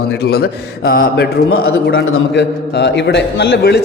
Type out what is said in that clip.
വന്നിട്ടുള്ളത് ബെഡ്റൂം. അതുകൂടാണ്ട് നമുക്ക് ഇവിടെ നല്ല വെളിച്ചം.